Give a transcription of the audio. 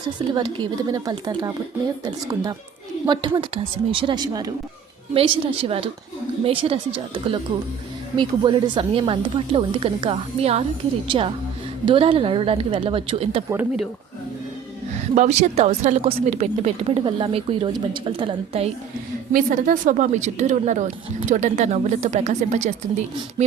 రాశుల వారికి ఏ విధమైన ఫలితాలు రాబోతున్నాయో తెలుసుకుందాం. మొట్టమొదటి రాశి మేషరాశి వారు. మేషరాశి వారు, మేషరాశి జాతకులకు మీకు బోలెడు సమయం అందుబాటులో ఉంది కనుక మీ ఆరోగ్యరీత్యా దూరాలు నడవడానికి వెళ్ళవచ్చు. ఇంత పూర్వం మీరు భవిష్యత్తు అవసరాల కోసం మీరు పెట్టిన పెట్టుబడి వల్ల మీకు ఈరోజు మంచి ఫలితాలు అందుతాయి. మీ సరదా స్వభావం మీ చుట్టూరు ఉన్న చోటంతా నవ్వులతో ప్రకాశింపచేస్తుంది. మీ